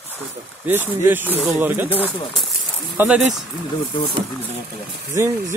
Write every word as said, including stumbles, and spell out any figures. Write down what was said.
Беш миң беш жүз доллар экен. Кандай дейсиз? Зимний.